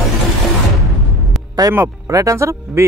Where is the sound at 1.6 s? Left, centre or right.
Right.